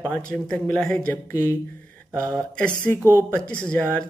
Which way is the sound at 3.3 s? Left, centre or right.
Centre.